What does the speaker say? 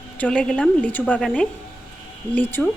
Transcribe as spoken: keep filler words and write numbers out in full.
চলে গেলাম লিচু বাগানে লিচু।